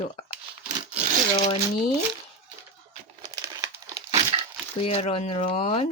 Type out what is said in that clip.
Ronnie, Kuya Ronron.